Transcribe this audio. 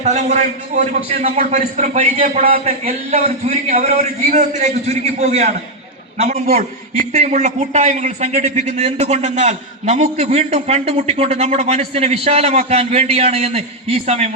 തലമുറ ഒരുപക്ഷെ നമ്മൾ പരസ്പരം പരിചയപ്പെടാത്ത എല്ലാവരും ചുരുങ്ങി അവരവരുടെ ജീവിതത്തിലേക്ക് ചുരുങ്ങി പോവുകയാണ്. നമ്മളുമ്പോൾ ഇത്രയുമുള്ള കൂട്ടായ്മകൾ സംഘടിപ്പിക്കുന്നത് എന്തുകൊണ്ടെന്നാൽ നമുക്ക് വീണ്ടും കണ്ടുമുട്ടിക്കൊണ്ട് നമ്മുടെ മനസ്സിനെ വിശാലമാക്കാൻ വേണ്ടിയാണ് എന്ന് ഈ സമയം.